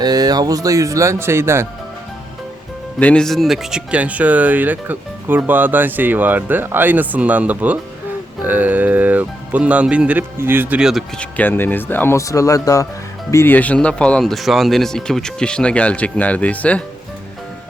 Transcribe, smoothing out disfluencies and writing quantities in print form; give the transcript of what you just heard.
Havuzda yüzülen şeyden. Deniz'in de küçükken şöyle kurbağadan şeyi vardı. Aynısından da bu. Bundan bindirip yüzdürüyorduk küçükken denizde. Ama o sıralar daha 1 yaşında falandı. Şu an Deniz 2,5 yaşına gelecek neredeyse.